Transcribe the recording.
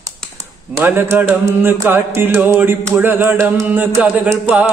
മല കടന്ന് കാട്ടിലോടി പുഴ കടന്ന് കഥകൾ.